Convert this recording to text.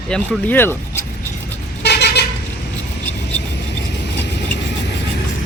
M2DL.